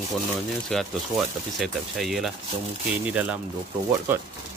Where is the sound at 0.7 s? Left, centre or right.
Centre.